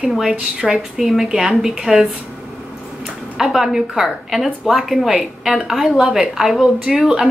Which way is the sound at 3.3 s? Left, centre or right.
Centre.